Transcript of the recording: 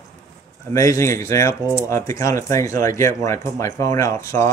Amazing example of the kind of things that I get when I put my phone outside.